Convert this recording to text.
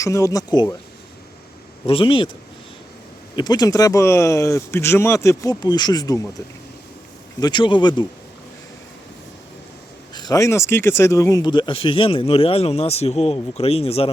Що не однакове. Розумієте? І потім треба піджимати попу і щось думати. До чого веду? Хай наскільки цей двигун буде офігенний, але реально у нас його в Україні зараз.